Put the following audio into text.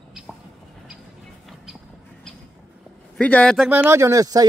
Figyeljetek, mert nagyon össze.